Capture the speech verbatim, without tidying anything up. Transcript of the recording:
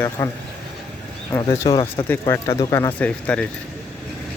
এখন আমাদের চৌরাস্তাতে কয়েকটা দোকান আছে ইফতারির।